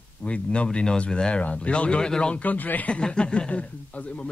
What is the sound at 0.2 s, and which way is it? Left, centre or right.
Speech, left.